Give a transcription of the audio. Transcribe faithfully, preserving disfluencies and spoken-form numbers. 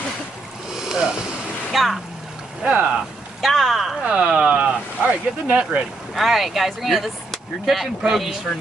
Yeah. Yeah. Yeah. Yeah. Yeah. All right, get the net ready. All right, guys, we're gonna get this. You're catching pogies for